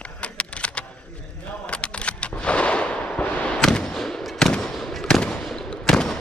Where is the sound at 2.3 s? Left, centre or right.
Left.